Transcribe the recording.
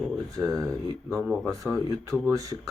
이제 넘어가서 유튜브식.